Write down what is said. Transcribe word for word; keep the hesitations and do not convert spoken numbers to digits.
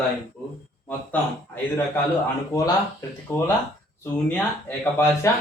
మొత్తం ఐదు రకాలు: అనుకూల, ప్రతికూల, శూన్య, ఏకపార్శ్వ.